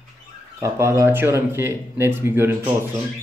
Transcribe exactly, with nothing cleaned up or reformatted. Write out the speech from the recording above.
Kapağı da açıyorum ki net bir görüntü olsun.